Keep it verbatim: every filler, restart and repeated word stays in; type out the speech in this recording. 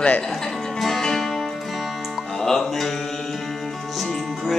It. Amazing.